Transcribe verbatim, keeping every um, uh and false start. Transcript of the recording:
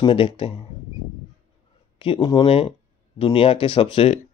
में देखते हैं कि उन्होंने दुनिया के सबसे।